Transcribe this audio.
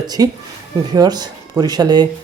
যাচ্ছি ভিউয়ার্স, বরিশালে।